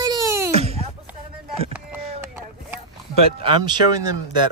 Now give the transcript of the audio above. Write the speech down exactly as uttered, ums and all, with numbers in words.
But I'm showing them that.